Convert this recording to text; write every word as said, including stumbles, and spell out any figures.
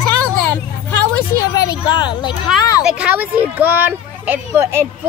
Tell them, how is he already gone? Like, how? Like, how is he gone and for in